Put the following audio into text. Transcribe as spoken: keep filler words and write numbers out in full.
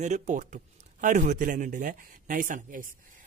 ഒരു പോർട്ടും ആ രൂപത്തിൽ തന്നെ ഉണ്ടല്ലേ. നൈസാണ് ഗൈസ്.